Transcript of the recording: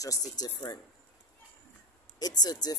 Just a different, it's a